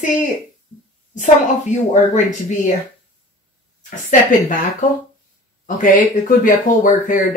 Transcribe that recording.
See, some of you are going to be stepping back. Okay, it could be a co-worker.